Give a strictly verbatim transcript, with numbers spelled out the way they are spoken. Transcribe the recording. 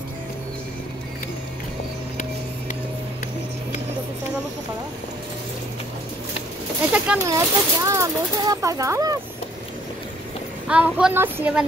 Creo que está la luz apagada. Esa camioneta está las luces apagadas. A lo mejor no sirven.